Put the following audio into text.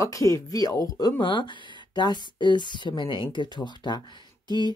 Okay, wie auch immer. Das ist für meine Enkeltochter. Die